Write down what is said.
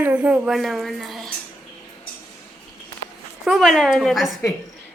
હું બનાવવાના હે? શું બનાવવાના હતા?